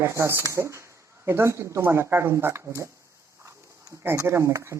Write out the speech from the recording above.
त्रास होते. हे दोन तीन तुम्हाला काढून दाखवले. काय गरम आहे खाली.